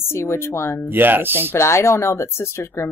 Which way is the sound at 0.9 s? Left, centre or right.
Right.